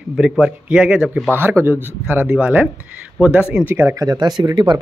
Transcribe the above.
Brick work किया गया, जबकि बाहर का जो सारा दीवार है वो 10 इंची का रखा जाता है सिक्योरिटी।